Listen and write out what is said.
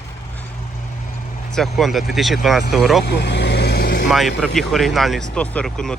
Це Honda 2012 року. Має пробіг оригінальний 141.